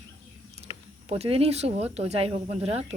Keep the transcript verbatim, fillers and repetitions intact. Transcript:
প্রতিদিনই শুভ। তো যাই হোক বন্ধুরা, তো।